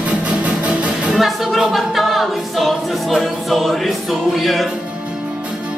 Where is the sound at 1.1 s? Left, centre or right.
Centre.